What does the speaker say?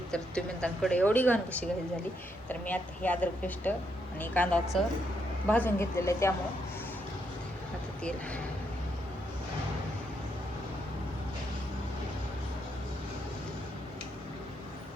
तर तुम्ही म्हणता कडे एवढी घाण कशी घाण झाली. तर मी आता हे अद्रक पेस्ट आणि कांदाचं भाजून घेतलेलं आहे, त्यामुळं आता तेल.